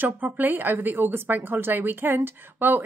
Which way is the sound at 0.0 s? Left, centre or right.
Right.